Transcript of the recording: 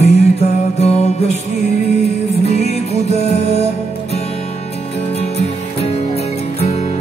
Долго шли в никуда.